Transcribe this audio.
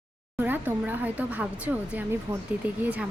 তোমরা হয়তো ভাবছো যে আমি ভোট দিতে গিয়ে।